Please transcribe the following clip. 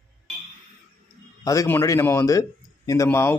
அதுக்கு முன்னாடி நம்ம வந்து இந்த மாவு.